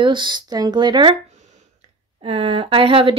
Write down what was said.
Used and glitter. I have a